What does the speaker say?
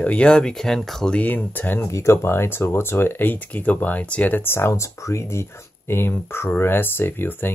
Yeah, we can clean 10 gigabytes or whatsoever, 8 gigabytes. Yeah, that sounds pretty impressive, you think.